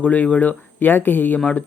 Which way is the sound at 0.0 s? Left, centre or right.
Left.